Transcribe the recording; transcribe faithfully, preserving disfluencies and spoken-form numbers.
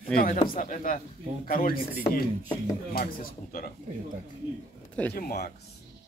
Там это, это король среди макси-скутеров. T-Max.